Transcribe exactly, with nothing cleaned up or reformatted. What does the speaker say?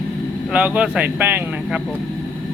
เราก็ใส่แป้งนะครับผม